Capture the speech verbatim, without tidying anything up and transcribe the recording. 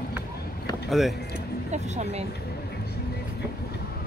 Are they? They're fishermen.